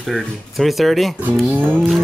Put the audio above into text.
30. 3:30? Ooh.